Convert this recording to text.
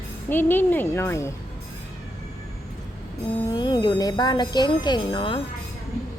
นิดๆหน่อยๆอยู่ในบ้านแล้วเก่งๆเนาะ